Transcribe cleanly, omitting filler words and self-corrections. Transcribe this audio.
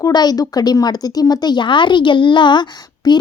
ಕೂಡ ಇದು ಕಡಿಮೆ ಮಾಡ್ತೈತಿ. ಮತ್ತು ಯಾರಿಗೆಲ್ಲ.